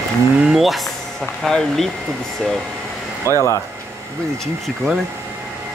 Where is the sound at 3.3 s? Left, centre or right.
Left.